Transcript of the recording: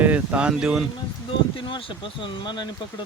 ताण देऊन? मस्त 2-3 वर्षापासून मनाने पकडत.